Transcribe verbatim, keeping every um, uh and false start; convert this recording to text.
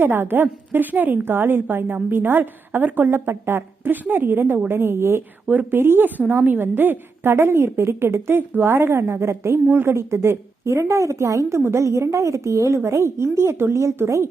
கிருஷ்ணரின் காலில் பாய்ந்த அம்பினால் அவர் கொல்லப்பட்டார். கிருஷ்ணர் இறந்த உடனேயே ஒரு பெரிய சுனாமி வந்து கடல் நீர் பெருக்கெடுத்து துவாரகா நகரத்தை மூழ்கடித்தது. இரண்டாயிரத்தி ஐந்து முதல் இரண்டாயிரத்தி ஏழு வரை இந்திய தொல்லியல் துறை.